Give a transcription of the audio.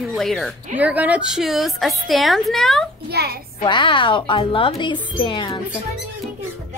You later. You're gonna choose a stand now? Yes. Wow, I love these stands. Which one do you think is the best?